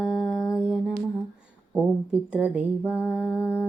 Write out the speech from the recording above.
नमः. ॐ पितृदेवाय.